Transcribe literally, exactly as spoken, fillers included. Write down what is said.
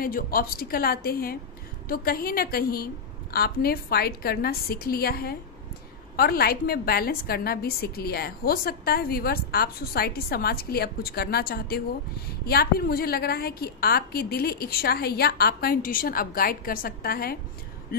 जो ऑब्स्टिकल आते हैं, तो कहीं ना कहीं आपने फाइट करना सीख लिया है और लाइफ में बैलेंस करना भी सीख लिया है। हो सकता है व्यूअर्स आप सोसाइटी समाज के लिए अब कुछ करना चाहते हो, या फिर मुझे लग रहा है कि आपकी दिली इच्छा है या आपका इंट्यूशन अब गाइड कर सकता है।